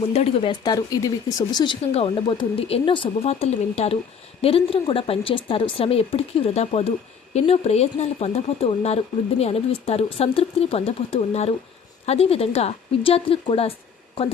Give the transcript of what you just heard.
ముందడుగు వేస్తారు. ఇది మీకు శుభసూచకంగా ఉండబోతుంది. ఎన్నో శుభవార్తలు వింటారు. నిరంతరం కూడా పనిచేస్తారు. శ్రమ ఎప్పటికీ వృధా పోదు. ఎన్నో ప్రయోజనాలు పొందబోతూ ఉన్నారు. వృద్ధిని అనుభవిస్తారు. సంతృప్తిని పొందబోతూ ఉన్నారు. అదేవిధంగా విద్యార్థులకు కూడా కొంత